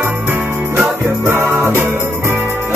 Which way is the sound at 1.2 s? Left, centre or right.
Right.